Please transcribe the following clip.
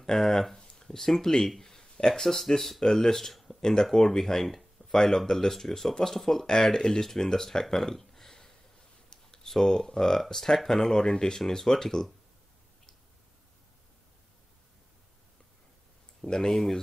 Simply access this list in the code behind file of the list view. So first of all, add a list view in the StackPanel. So StackPanel orientation is vertical. The name is